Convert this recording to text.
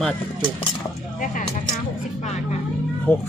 มาจุก ได้ค่ะ ราคา 60 บาทค่ะ ๆ